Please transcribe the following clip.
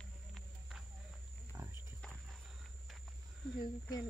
A ver qué tal. Yo digo que